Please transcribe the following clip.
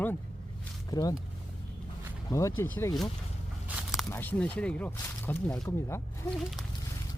그런 멋진 시래기로, 맛있는 시래기로 거듭날 겁니다.